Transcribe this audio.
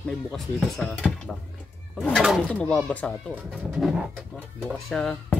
May bukas dito sa back. Pag umulan dito, mababasa to. Oh, bukas siya.